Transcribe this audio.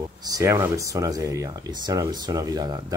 Se è una persona seria e se è una persona fidata,